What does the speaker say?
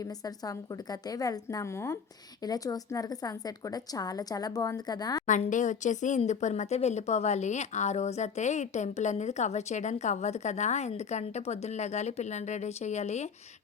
భీమేశ్వర స్వామి గుడికి అయితే వెళ్తున్నాము. ఇలా చూస్తున్నారు సన్సెట్ కూడా చాలా చాలా బాగుంది కదా. మండే వచ్చేసి హిందూపురం అయితే వెళ్ళిపోవాలి. ఆ రోజు అయితే ఈ టెంపుల్ అనేది కవర్ చేయడానికి అవ్వదు కదా, ఎందుకంటే పొద్దున్న లెగాలి, పిల్లల్ని రెడీ చేయాలి.